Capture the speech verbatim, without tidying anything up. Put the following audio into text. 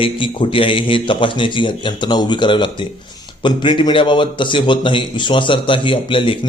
की खोटी आहे हे तपासण्याची यंत्रणा उभी करावी लागते. पण प्रिंट मीडियाबाबत तसे होत नाही. विश्वासार्हता ही आपल्या लेखणी.